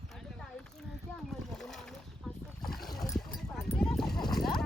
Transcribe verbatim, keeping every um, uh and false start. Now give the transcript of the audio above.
ताईची नव्हती आंघोळ झाली, मग आम्ही असं.